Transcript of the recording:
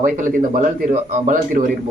ವೈಫಲ್ಯತೆಯಿಂದ ಬಳಲ್ತಿರುವವರು ಇರ್ಬೋದು.